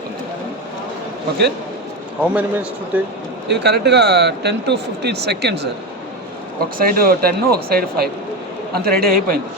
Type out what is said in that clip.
Okay. How many minutes to take? ఇది కరెక్ట్గా 10 to 15 seconds sir. ఒక సైడ్ 10, ఒక సైడ్ 5, అంత రెడీ అయిపోయింది.